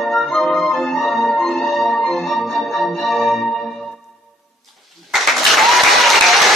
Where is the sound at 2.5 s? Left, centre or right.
Centre.